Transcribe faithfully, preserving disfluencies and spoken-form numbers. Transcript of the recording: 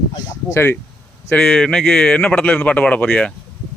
சரி சரி, இன்னைக்கு என்ன படத்துல இருந்து பாட்டு பாட போறிய?